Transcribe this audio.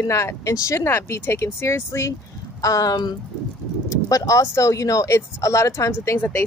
Not and should not be taken seriously. But also, you know, it's a lot of times the things that they